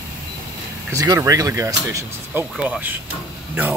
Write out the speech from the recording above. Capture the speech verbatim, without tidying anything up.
'Cause you go to regular gas stations, it's, oh gosh, no.